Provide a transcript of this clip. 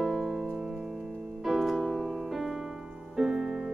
(no speech)